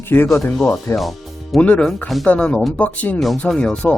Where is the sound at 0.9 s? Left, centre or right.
Left.